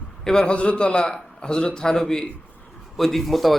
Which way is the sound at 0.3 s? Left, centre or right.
Centre.